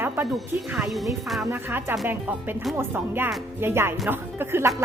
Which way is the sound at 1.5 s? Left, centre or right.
Right.